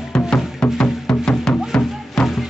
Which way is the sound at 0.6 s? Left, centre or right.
Centre.